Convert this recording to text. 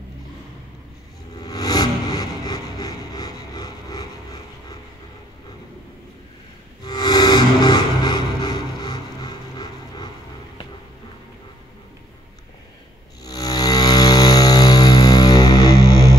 (no speech)